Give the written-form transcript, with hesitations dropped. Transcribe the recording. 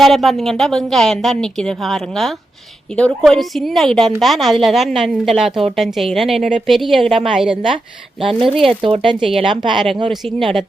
அதில் பார்த்தீங்கன்னா வெங்காயம் தான் நிற்கிது பாருங்க. இது ஒரு சின்ன இடம்தான், அதில் தான் நான் இந்த தோட்டம் செய்கிறேன். என்னோடய பெரிய இடமா இருந்தால் நான் நிறைய தோட்டம் செய்யலாம். பாருங்க, ஒரு சின்ன.